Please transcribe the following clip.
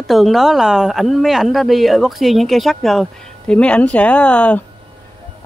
Tường đó là mấy ảnh đã đi epoxy những cây sắt rồi, thì mấy ảnh sẽ.